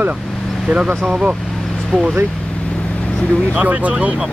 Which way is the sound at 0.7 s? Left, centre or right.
Centre.